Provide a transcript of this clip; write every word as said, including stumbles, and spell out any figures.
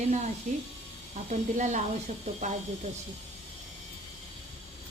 ना अशी आपण तिला लावू शकतो पाहिजे तशी.